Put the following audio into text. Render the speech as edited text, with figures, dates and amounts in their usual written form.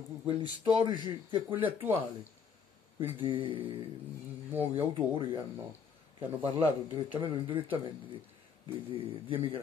Quelli storici che quelli attuali, quindi nuovi autori che hanno parlato direttamente o indirettamente di emigrazione.